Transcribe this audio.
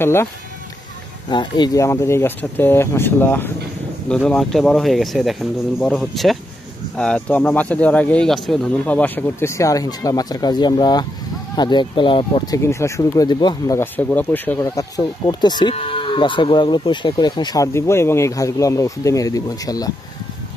মাশাআল্লাহ এই যে আমাদের এই গাছটাতে মাশাআল্লাহ ধুন্দুল অনেকটা বড় হয়ে গেছে, দেখেন ধুন্দুল বড় হচ্ছে। তো আমরা মাচা দেওয়ার আগেই গাছ থেকে ধুন্দুল পাবো আশা করতেছি। আর ইনশাআল্লাহ মাচার কাজই আমরা দু এক বেলা পর থেকে ইনশাআল্লাহ শুরু করে দিব। আমরা গাছের গোড়া পরিষ্কার করার কাজ করতেছি, গাছের গোড়াগুলো পরিষ্কার করে এখানে সার দিব এবং এই ঘাসগুলো আমরা ওষুধ দিয়ে মেরে দিব ইনশাআল্লাহ।